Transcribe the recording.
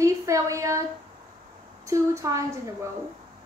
Failure 2 times in a row.